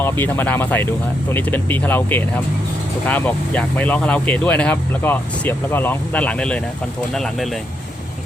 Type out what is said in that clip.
เอา pre ธรรมดามาใส่ดูครับตัวนี้จะเป็น pre คาราโอเกะนะครับลูกค้าบอกอยากไปร้องคาราโอเกะด้วยนะครับ แล้วก็เสียบแล้วก็ร้องด้านหลังได้เลยนะ control ด้านหลังได้เลย